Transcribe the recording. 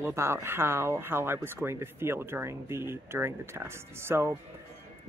About how I was going to feel during the test. So.